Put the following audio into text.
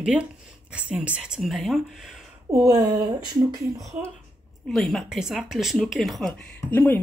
كبير، خصني نمسح تمايا. وشنو كاين آخر؟ والله ما بقيت عاقلة شنو كاين آخر. المهم.